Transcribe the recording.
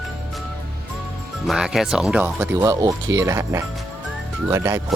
มาแค่2ดอกก็ถือว่าโอเคแล้วฮะนะ ถือว่าได้ผล